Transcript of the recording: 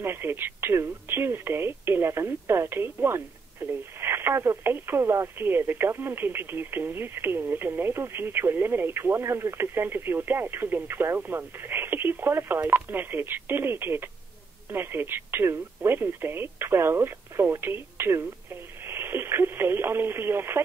Message to Tuesday, 11:31. As of April last year, the government introduced a new scheme that enables you to eliminate 100% of your debt within 12 months. If you qualify, Message deleted. Message to Wednesday, 12:42. It could be on either your credit.